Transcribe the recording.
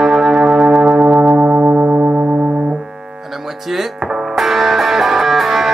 À la moitié.